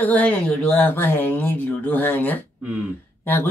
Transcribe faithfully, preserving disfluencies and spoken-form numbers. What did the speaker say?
Kũhenia nĩ ũndũ wa maheni ndirĩ ũndũ hana. Mm. Na.